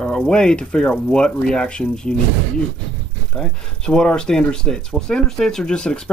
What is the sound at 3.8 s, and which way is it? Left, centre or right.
Speech, centre.